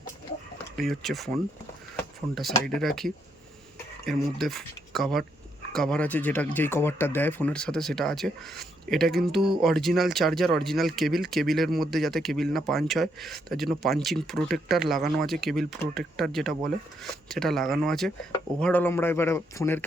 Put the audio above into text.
এই হচ্ছে ফোন, ফোনটা সাইডে রাখি। এর মধ্যে কাভার আছে, যেই কভারটা দেয় ফোনের সাথে সেটা আছে। এটা কিন্তু original charger, original কেবিল। কেবিলের মধ্যে যাতে কেবিল না পাঞ্চ হয় তার জন্য পাঞ্চিং প্রোটেক্টার লাগানো আছে, কেবিল প্রোটেক্টার যেটা বলে সেটা লাগানো আছে। ওভারঅল আমরা এবারে ফোনের।